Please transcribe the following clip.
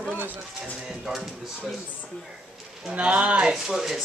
And then Dark and Disgusting. Nice. It